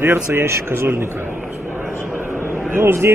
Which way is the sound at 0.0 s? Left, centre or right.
Right.